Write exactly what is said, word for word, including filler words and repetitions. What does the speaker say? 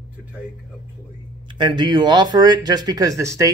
To take a plea. And do you offer it just because the state